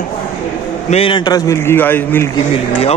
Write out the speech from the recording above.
Main entrance मिल गई guys, मिल गई, मिल गई। अब।